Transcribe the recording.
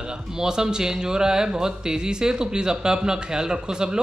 मौसम चेंज हो रहा है बहुत तेज़ी से, तो प्लीज़ अपना अपना ख्याल रखो सब लोग।